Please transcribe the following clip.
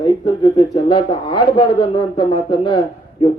ರೈತರ ಜೊತೆ ಚೆಲ್ಲಾಟ ಆಡಬಾರ್ದು ಅನ್ನುವಂಥ ಮಾತನ್ನ ಇವತ್ತು.